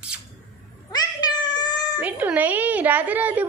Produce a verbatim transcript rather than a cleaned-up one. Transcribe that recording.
मिट्टू नहीं, राधे राधे।